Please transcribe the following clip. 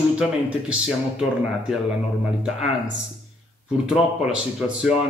Assolutamente che siamo tornati alla normalità, anzi, purtroppo la situazione